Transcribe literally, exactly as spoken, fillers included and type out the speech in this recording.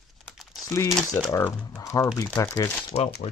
Sleeves that are horribly packaged. Well, we're